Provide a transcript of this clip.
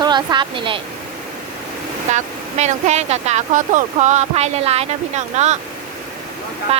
ทรศัพท์นี่แหละ กะแม่น้องแทนกะขอโทษขออภัยหลายๆนะพี่น้องเนาะ ปะ